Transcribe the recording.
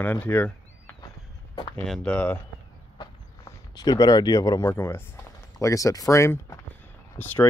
End here and just get a better idea of what I'm working with. Like I said, frame is straight.